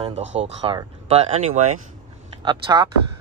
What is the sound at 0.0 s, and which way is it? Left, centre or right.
Speech, right.